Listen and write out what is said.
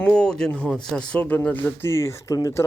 Молдингу, це особливо для тих, хто метра.